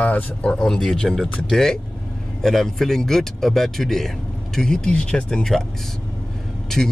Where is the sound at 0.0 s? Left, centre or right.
Centre.